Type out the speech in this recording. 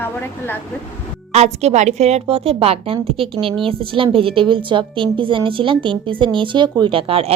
আবার একটা লাগবে। আজকে বাড়ি ফেরার পথে বাগনান থেকে কিনে নিয়ে এসেছিলাম vegetable chop. 3 piece এনেছিলাম, 3 পিসে নিয়েছিল 20 টাকা। আর